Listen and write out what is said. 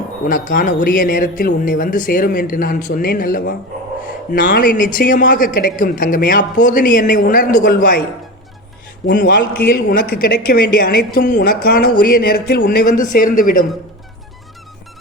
உனக்கான உரிய நேரத்தில் உன்னை வந்து சேரும் என்று நான் சொன்னேன் அல்லவா? நாளை நிச்சயமாக கிடைக்கும் தங்கமே. அப்போது நீ என்னை உணர்ந்து கொள்வாய். உன் வாழ்க்கையில் உனக்கு கிடைக்க வேண்டிய அனைத்தும் உனக்கான உரிய நேரத்தில் உன்னை வந்து சேர்ந்துவிடும்.